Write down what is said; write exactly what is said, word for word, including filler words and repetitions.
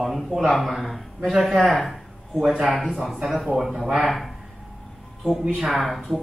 อนพวกเรามาไม่ใช่แค่ครูอาจารย์ที่สอนแซกโซโฟนแต่ว่า ทุกวิชาทุก